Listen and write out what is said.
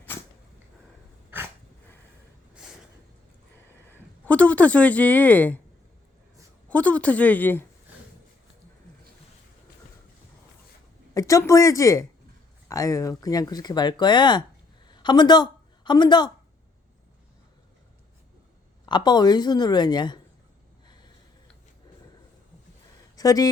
호두부터 줘야지. 호두부터 줘야지. 아, 점프해야지. 아유, 그냥 그렇게 말 거야? 한 번 더! 한 번 더! 아빠가 왼손으로 하냐? 서리.